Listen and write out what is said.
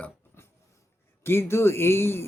কিন্তু এই